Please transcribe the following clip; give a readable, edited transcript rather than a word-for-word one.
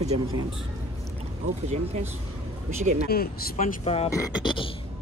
Pajama pants. Oh, pajama pants. We should get SpongeBob.